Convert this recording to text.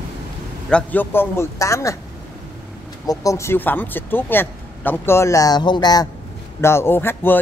Rồi vô con 18 nè, một con siêu phẩm xịt thuốc nha. Động cơ là Honda DOHV.